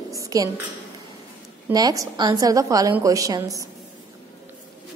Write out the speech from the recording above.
Skin. Next, answer the following questions.